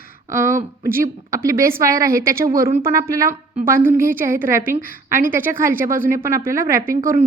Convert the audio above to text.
जी आपली base wire आहे त्याच्यावरून पण आपल्याला बांधून घ्यायचे आहेत रॅपिंग आणि त्याच्या खालच्या बाजूने पण आपल्याला रॅपिंग करून.